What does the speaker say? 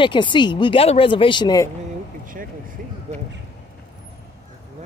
Check and see. We got a reservation at. I mean, we can check and see, but.